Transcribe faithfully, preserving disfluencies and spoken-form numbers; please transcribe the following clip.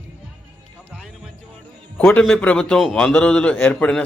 కూటమి ప్రభుత్వం వంద రోజులు ఏర్పడిన.